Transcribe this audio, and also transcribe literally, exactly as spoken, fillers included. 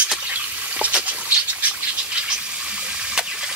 (no speech)